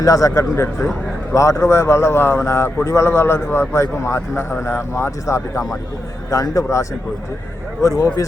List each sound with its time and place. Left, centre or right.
0.0 s a man's voice: left